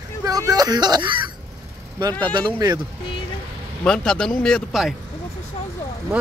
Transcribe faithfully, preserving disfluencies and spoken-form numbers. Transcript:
Meu Deus. Mano, tá dando um medo. Filho. Mano, tá dando um medo, pai. Eu vou fechar os olhos. Mano.